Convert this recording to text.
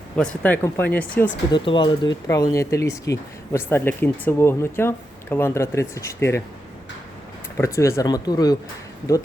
Вас вітає компанія Steels. Підготували до відправлення італійський верстат для кінцевого гнуття Каландра 34. Працює з арматурою до